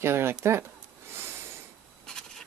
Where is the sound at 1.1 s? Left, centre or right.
Right.